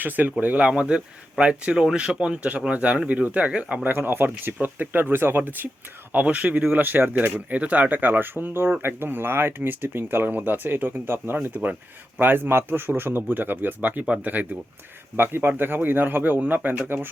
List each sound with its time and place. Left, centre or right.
0.0 s speech: right
3.8 s speech: right
11.5 s speech: right
12.2 s speech: right